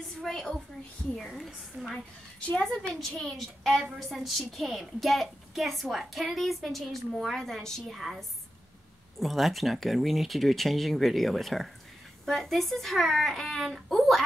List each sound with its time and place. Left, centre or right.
0.2 s a woman's voice: centre
9.2 s a woman's voice: centre